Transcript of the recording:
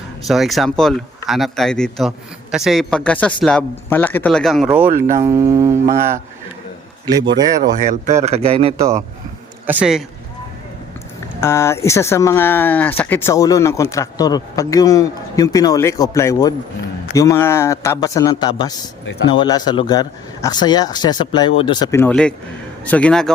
So example, hanap tayo dito. Kasi pagka sa slab, malaki talaga ang role ng mga laborer o helper kagaya nito. Kasi isa sa mga sakit sa ulo ng contractor pag yung pinolik o plywood, yung mga tabas na lang tabas na wala sa lugar, aksaya sa plywood o sa pinolik. So ginagawa